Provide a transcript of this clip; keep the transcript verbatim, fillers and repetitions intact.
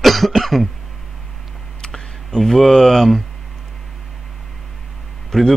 В предыдущем.